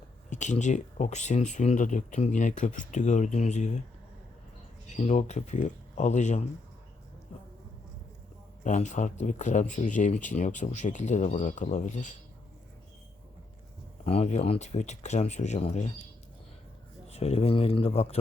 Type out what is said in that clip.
İkinci oksijen suyunu da döktüm. Yine köpürttü gördüğünüz gibi. Şimdi o köpüğü alacağım. Ben farklı bir krem süreceğim için, yoksa bu şekilde de bırakılabilir. Ama bir antibiyotik krem süreceğim oraya. Şöyle benim elimde bakteri.